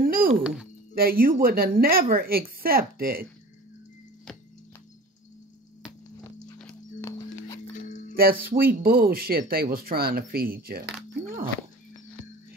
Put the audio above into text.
Knew that you would have never accepted that sweet bullshit they was trying to feed you. No.